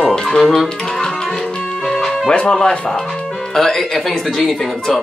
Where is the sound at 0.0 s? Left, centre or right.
Centre.